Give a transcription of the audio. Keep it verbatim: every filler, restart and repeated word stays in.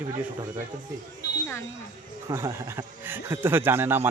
Video shoot হবে, তাই তো দিদি? জানি না। তো জানে না।